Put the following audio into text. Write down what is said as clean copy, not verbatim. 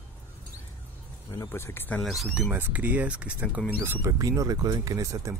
Bueno, pues aquí están las últimas crías que están comiendo su pepino. Recuerden que en esta temporada